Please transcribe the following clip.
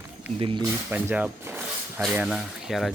Delhi, Punjab, Haryana ह्या.